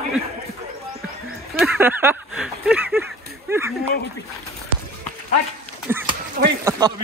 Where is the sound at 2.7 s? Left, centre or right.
Centre.